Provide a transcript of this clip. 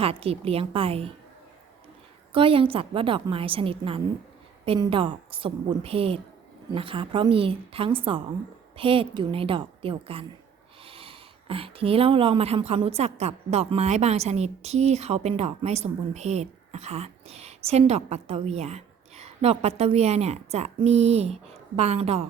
ขาดกลีบเลี้ยงไป ก็ยังจัดว่าดอกไม้ชนิดนั้นเป็นดอกสมบูรณ์เพศนะคะ เพราะมีทั้งสองเพศอยู่ในดอกเดียวกัน ทีนี้เราลองมาทำความรู้จักกับดอกไม้บางชนิดที่เขาเป็นดอกไม่สมบูรณ์เพศนะคะ เช่นดอกปัตตะเวีย ดอกปัตตะเวียเนี่ยจะมีบางดอก